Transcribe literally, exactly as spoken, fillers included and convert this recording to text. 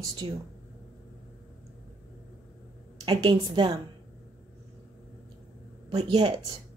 You, against them. But yet,